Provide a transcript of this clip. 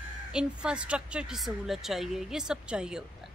Infrastructure की सहूलत चाहिए, ये सब चाहिए होता है।